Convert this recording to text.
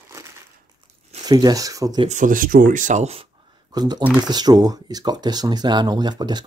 Three desks for the straw itself, because underneath the straw it's got desks underneath there, and all you have got desk.